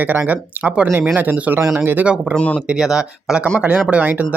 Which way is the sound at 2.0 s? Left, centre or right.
Right.